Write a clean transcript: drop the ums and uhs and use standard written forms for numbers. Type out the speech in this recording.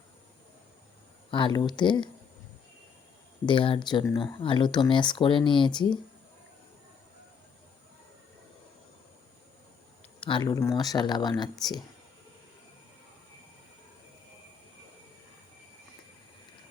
আলুতে দেওয়ার জন্য। আলু তো ম্যাশ করে নিয়েছি, আলুর মশলা বানাচ্ছি।